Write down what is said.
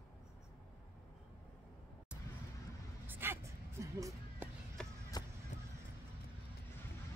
Start.